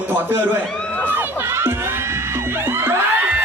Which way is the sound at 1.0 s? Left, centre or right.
Right.